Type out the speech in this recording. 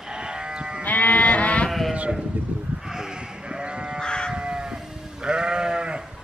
Şeýle.